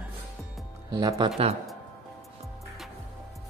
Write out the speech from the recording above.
Лепота.